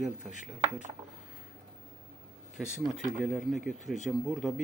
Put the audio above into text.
Güzel taşlardır. Kesim atölyelerine götüreceğim. Burada bir